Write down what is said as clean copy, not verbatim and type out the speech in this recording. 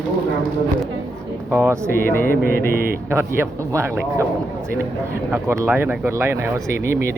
พอสีนี้มีดียอดเยี่ยมมากๆเลยครับสีนี้เอากดไลค์หน่อยกดไลค์หน่อยเอาสีนี้มีดี